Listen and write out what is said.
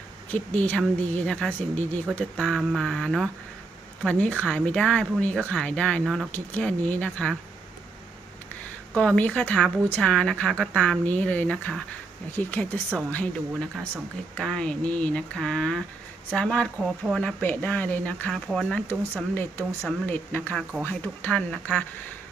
คิดดีทำดีนะคะ สิ่งดีๆก็จะตามมาเนาะ วันนี้ขายไม่ได้พรุ่งนี้ก็ขายได้เนาะเราคิดแค่นี้นะคะ ก็มีคาถาบูชานะคะ ก็ตามนี้เลยนะคะเดี๋ยวคิดแค่จะส่องให้ดูนะคะส่องใกล้ๆนี่นะคะ สามารถขอพรอาแปะได้เลยนะคะพรนั้นจงสำเร็จจงสำเร็จนะคะ ขอให้ทุกท่านนะคะ